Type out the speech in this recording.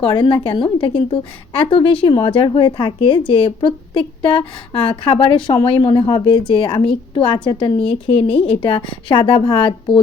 করেন না কেন, এটা কিন্তু এত বেশি মজার হয়ে থাকে যে প্রত্যেকটা খাবারের সময় মনে হবে যে আমি একটু আচারটা নিয়ে খেয়ে নেই। এটা সাদা ভাত,